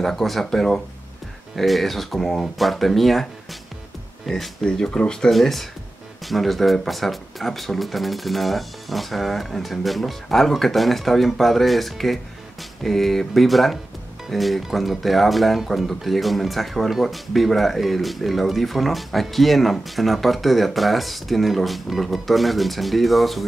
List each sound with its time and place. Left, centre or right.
0.0 s speech: centre
4.3 s speech: centre
4.6 s speech: centre
5.3 s speech: centre